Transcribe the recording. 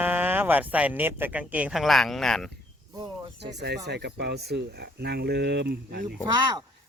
ว่าใส่เน็บแต่กางเกงทางหลังนั่น บ่ สงสัยใส่กระเป๋าเสื้อนางลืม ลืมฟ้าว